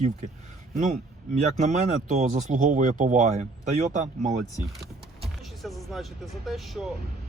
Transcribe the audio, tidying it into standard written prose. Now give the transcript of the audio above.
Ну, як на мене, то заслуговує поваги. Toyota молодці. Хочеться зазначити за те, що